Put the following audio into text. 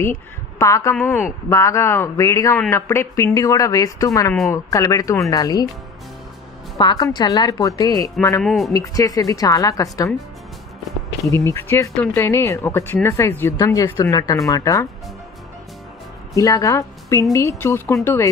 పాకము బాగా వేడిగా ఉన్నప్పుడే పిండి కూడా వేస్తూ మనము కలబెడుతూ ఉండాలి. పాకం చల్లారిపోతే మనము మిక్స్ చేసేది చాలా కష్టం. ఇది మిక్స్ చేస్తుంటేనే ఒక చిన్న సైజ్ యుద్ధం చేస్తున్నట్టు అనమాట. ఇలాగా పిండి చూసుకుంటూ.